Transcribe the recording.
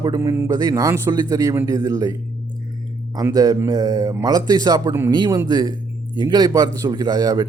என்பதை நான் சொல்லித் தெரிய வேண்டியதில்லை. அந்த மலத்தை சாப்பிடும் நீ வந்து எங்களை பார்த்து சொல்கிறாயா?